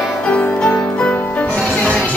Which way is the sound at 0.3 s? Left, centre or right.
Centre.